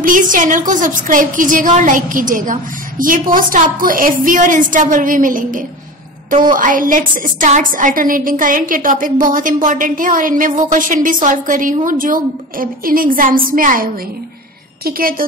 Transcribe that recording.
Please channel को subscribe कीजिएगा और लाइक कीजिएगा। ये पोस्ट आपको FB और इंस्टा पर भी मिलेंगे। तो I let's start alternating current. ये टॉपिक बहुत इंपॉर्टेंट है और इनमें वो क्वेश्चन भी सॉल्व कर रही हूँ जो इन एग्जाम्स में आए हुए हैं, ठीक है। तो।